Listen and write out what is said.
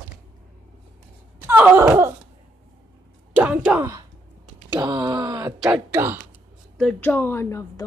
Oh! Dun dun! Dun dun dun! The dawn of the